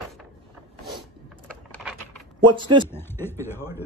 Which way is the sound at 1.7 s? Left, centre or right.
Centre.